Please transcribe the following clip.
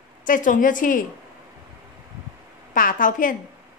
再装下去，把刀片。